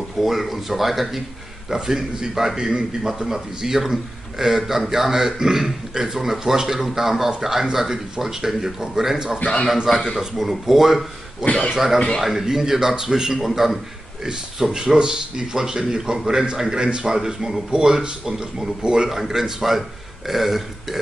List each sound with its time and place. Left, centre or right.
0.2 s a man's voice: centre
9.4 s a man's voice: left
9.8 s a man's voice: centre
19.0 s a man's voice: centre